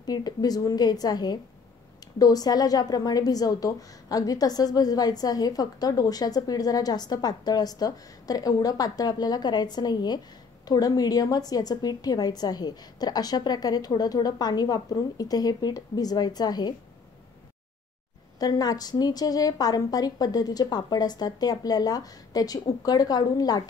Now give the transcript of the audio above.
पीठ भिजवून घ्यायचं आहे. डोस्याला ज्याप्रमाणे भिजवतो अगदी तसंच भिजवायचं आहे, फक्त डोश्याचं पीठ जरा जास्त पातळ असतं, तर एवढं पातळ आपल्याला करायचं नाहीये, थोडं मीडियमच याचं पीठ ठेवायचं आहे. तर अशा प्रकारे थोडं थोडं पाणी वापरून इथे हे पीठ भिजवायचं आहे. तर नाचणीचे जे पारंपरिक पद्धतीचे पापड असतात ते आपल्याला त्याची उकड काढून लाट.